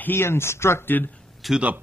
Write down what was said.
He instructed to the